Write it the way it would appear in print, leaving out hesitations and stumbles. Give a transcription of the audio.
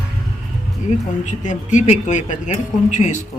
ఇవి కొంచెం తీపి ఎక్కువైపోద్ది కాబట్టి కొంచెం వేసుకోవాలి.